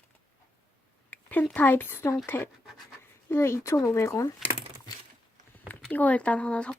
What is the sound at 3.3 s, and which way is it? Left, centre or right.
Speech, left.